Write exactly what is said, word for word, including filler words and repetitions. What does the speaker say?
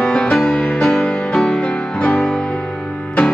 (no speech)